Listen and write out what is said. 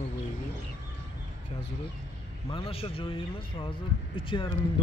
Bo'yiga Kazuruk. Mana shu joyimiz hozir 3,5 ming.